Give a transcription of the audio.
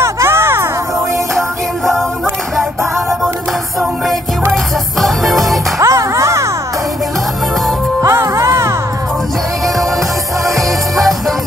가! 도로에 여긴 runway 날 바라보는 눈 속 Milky Way. Just love me right. 아하! Baby, love me right. 아하! 내게로 망설이지 마. 넌.